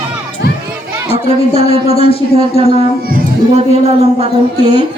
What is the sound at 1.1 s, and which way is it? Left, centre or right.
Speech, left.